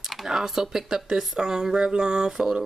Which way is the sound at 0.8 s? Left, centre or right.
Centre.